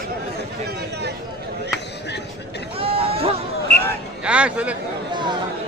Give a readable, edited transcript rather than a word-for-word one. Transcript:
হ্যাঁ।